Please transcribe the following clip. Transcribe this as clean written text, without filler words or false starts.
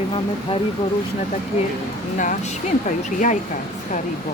Mamy Haribo różne takie na święta już jajka z Haribo.